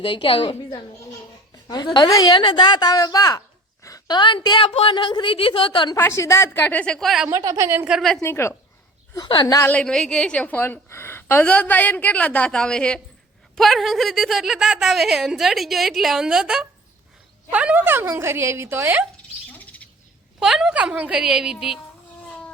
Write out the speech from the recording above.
જાય ક્યાં? હવે એને દાંત આવે બા. હા, ને ત્યાં ફોન હંખરી દીધો તો ને પાછી દાંત કાઢે છે. કોઈ આ મોટા ભાઈ એને ઘરમાં જ નીકળો. હા, ના લઈને વહી ગઈ છે ફોન. હજોત ભાઈ, એને કેટલા દાંત આવે છે? ફોન હંખરી દીધો એટલે દાંત આવે છે અને જડી ગયો એટલે. સમજો તો, ફોન હું કામ હંખરી આવી તો? એ ફોન હું કામ હંખરી આવી હતી?